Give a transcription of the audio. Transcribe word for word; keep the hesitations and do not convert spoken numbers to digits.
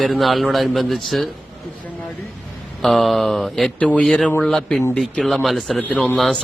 പെരുന്നാളിനോടനുബന്ധിച്ച് ആ, ഏറ്റവും ഉയരമുള്ള പിണ്ടിക്കുള്ള മത്സരത്തിന് ഒന്നാം.